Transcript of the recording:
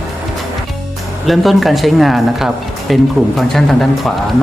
เริ่มต้นการใช้งานนะครับ เป็นกลุ่มฟังก์ชันทางด้านขวา